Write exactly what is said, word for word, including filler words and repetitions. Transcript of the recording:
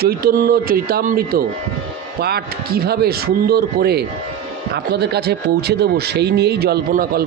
চৈতন্য চরিতামৃত পাঠ কীভাবে সুন্দর করে আপনাদের কাছে পৌঁছে দেবো সেই নিয়েই জল্পনা কল্পনা।